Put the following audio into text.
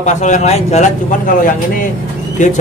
Pasol yang lain jalan, cuman kalau yang ini dia.